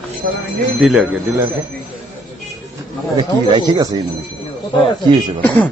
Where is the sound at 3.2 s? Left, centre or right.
Centre.